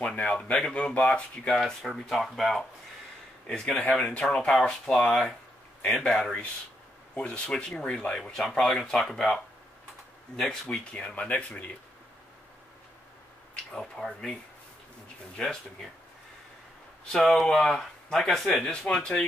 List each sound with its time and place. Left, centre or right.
0.0 s speech: left
1.6 s speech: centre
5.9 s speech: centre
8.3 s speech: centre; by 11.7 s left
13.7 s speech: centre
15.4 s speech: centre
17.1 s speech: centre
18.6 s speech: centre